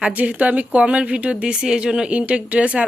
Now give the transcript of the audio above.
আর যেহেতু আমি কমের ভিডিও দিছি, এই জন্য ইনটেক ড্রেস আর